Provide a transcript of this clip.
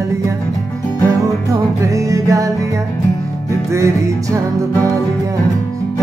होठों पे ये गालियाँ, ये तेरी चांद बालियाँ।